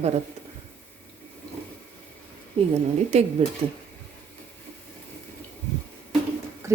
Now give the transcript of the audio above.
ಬರುತ್ತೆ. ಈಗ ನೋಡಿ, ತೆಗೆದ್ಬಿಡ್ತೀನಿ.